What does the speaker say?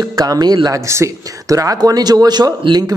કામે લાગશે. તો રાહ કોની જોવો છો? લિંક.